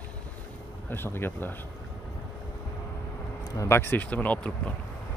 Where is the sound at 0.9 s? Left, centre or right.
Left.